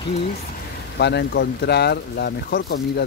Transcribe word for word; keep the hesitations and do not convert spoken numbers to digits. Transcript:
Van a encontrar la mejor comida.